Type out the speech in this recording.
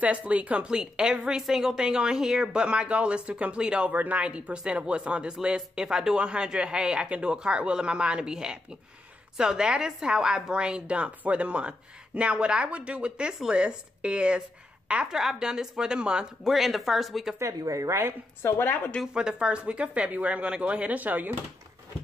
Successfully complete every single thing on here, but my goal is to complete over 90% of what's on this list. If I do 100, hey, I can do a cartwheel in my mind and be happy. So that is how I brain dump for the month. Now, what I would do with this list is after I've done this for the month, we're in the first week of February, right? So what I would do for the first week of February, I'm going to go ahead and show you.